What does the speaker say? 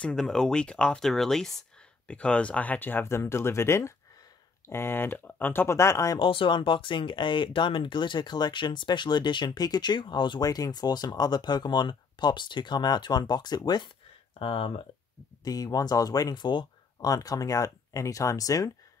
Them a week after release because I had to have them delivered in. And on top of that, I am also unboxing a Diamond Glitter Collection Special Edition Pikachu. I was waiting for some other Pokemon Pops to come out to unbox it with. The ones I was waiting for aren't coming out anytime soon.